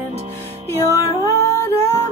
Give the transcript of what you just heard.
You're out of